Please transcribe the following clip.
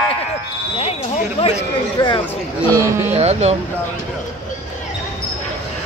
Dang, a whole ice cream travel. Yeah, I know.